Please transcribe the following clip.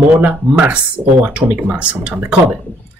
Molar mass or atomic mass, sometimes they call it.